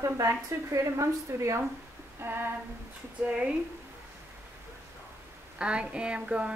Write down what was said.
Welcome back to Creative Mom Studio, and today I am going